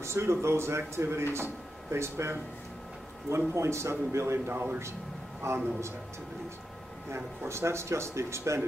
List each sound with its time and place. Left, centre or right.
0.0 s a man's voice: right
5.4 s speech: right
7.4 s speech: right